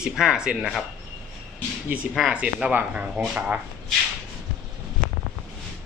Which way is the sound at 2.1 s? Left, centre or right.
Centre.